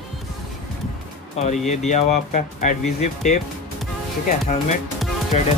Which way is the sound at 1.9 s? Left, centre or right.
Centre.